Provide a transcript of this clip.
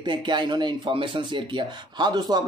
हैं क्या इन्होंने इन्फॉर्मेशन शेयर किया। हाँ दोस्तों, आप